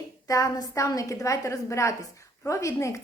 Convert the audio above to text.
Та наставники, давайте розбиратись. Провідник.